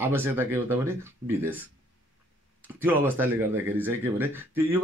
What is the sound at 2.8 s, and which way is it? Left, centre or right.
Speech, centre.